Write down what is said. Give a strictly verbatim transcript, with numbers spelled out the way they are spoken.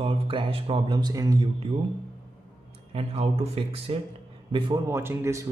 Solve crash problems in YouTube and how to fix it. Before watching this